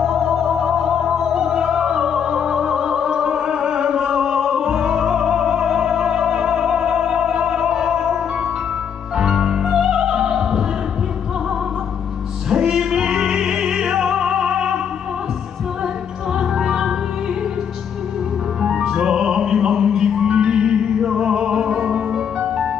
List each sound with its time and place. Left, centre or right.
0.0 s opera: centre
9.1 s music: centre
12.4 s music: centre
16.3 s music: centre
18.6 s music: centre